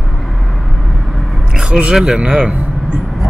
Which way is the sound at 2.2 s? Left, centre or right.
Right.